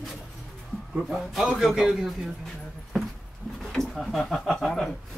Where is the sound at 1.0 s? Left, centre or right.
Centre.